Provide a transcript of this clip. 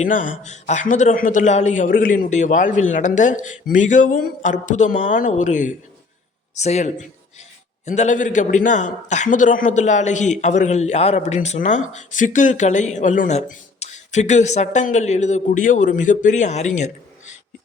அப்படின்னா அஹ்மது ரஹ்மத்துல்லாஹி அலைஹி அவர்களினுடைய வாழ்வில் நடந்த மிகவும் அற்புதமான ஒரு செயல். எந்த அளவிற்கு அப்படின்னா, அஹ்மது ரஹ்மத்துல்லாஹி அலைஹி அவர்கள் யார் அப்படின்னு சொன்னால் ஃபிக்கு கலை வல்லுனர், ஃபிக்கு சட்டங்கள் எழுதக்கூடிய ஒரு மிகப்பெரிய அறிஞர்.